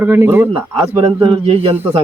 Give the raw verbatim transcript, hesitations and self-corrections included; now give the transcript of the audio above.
बरोबर ना? आजपर्यंत जे जनता.